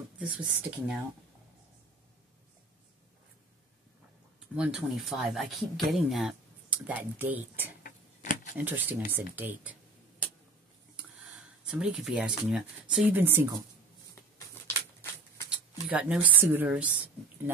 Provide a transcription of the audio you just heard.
This was sticking out. 125. I keep getting that date. Interesting, I said date. Somebody could be asking you. So you've been single. You got no suitors.